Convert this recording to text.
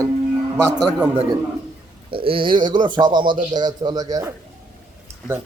বাচ্চারা কিরম দেখেন, এগুলো সব আমাদের দেখা যাচ্ছে হলো। দেন।